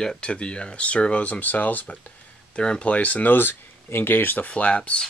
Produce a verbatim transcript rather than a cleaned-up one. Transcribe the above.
Yet to the uh, servos themselves, but they're in place, and those engage the flaps.